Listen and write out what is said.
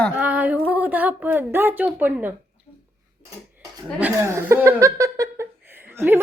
आयो, 10 10:54. बघ. मी.